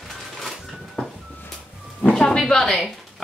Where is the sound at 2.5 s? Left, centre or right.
Centre.